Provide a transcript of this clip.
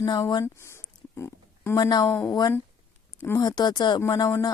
मनावन महत्त्वाचं मनावणं.